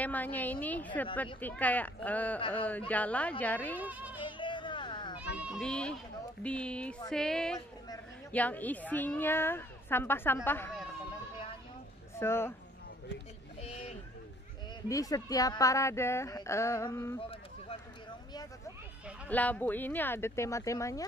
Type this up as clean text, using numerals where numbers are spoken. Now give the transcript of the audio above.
Temanya ini seperti kayak jala, jaring di C yang isinya sampah-sampah. So di setiap parade labu ini ada tema-temanya.